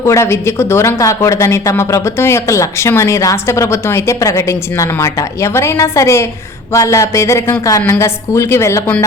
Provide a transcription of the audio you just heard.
కూడా విద్యకు దూరం కాకూడదని తమ ప్రభుత్వం యొక్క లక్ష్యమని రాష్ట్ర ప్రభుత్వం అయితే ప్రకటించిందనమాట. ఎవరైనా సరే వాళ్ళ పేదరికం కారణంగా స్కూల్కి వెళ్లకుండా